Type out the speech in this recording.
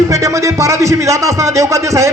पेठेमध्ये परादिवशी मी जात असताना देवकाते साहेब.